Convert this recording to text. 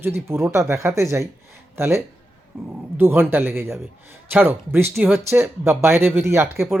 যদি পুরোটা দেখাতে যাই তাহলে 2 ঘন্টা লেগে যাবে। ছাড়ো, বৃষ্টি হচ্ছে বা বাইরে বেরিয়ে আটকে পড়ে।